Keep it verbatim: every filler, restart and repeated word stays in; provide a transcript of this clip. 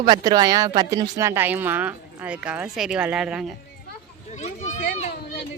பத்து ரூபாயா, பத்து நிமிஷம் தான் டைமா, அதுக்காக சரி விளையாடுறாங்க.